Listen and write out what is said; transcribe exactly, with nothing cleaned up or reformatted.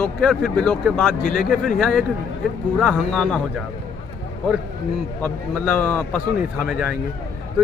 Block के और फिर ब्लॉक के बाद जिले के, फिर यहाँ एक एक पूरा हंगामा हो जाएगा और मतलब पशु नहीं थामे जाएंगे। तो।